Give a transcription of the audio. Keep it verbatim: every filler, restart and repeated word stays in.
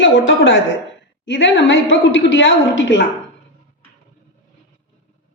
ஒட்டக்கூடாது. இதை நம்ம இப்போ குட்டி குட்டியாக உருட்டிக்கலாம்.